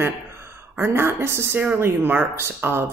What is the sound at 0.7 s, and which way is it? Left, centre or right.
Speech, right.